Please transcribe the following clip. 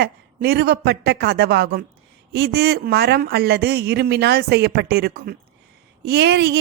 நிறுவப்பட்ட கதவாகும். இது மரம் அல்லது இரும்பினால் செய்யப்பட்டிருக்கும். ஏரியின்.